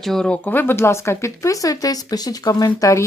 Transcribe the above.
Року. Ви, будь ласка, підписуйтесь, пишіть коментарі.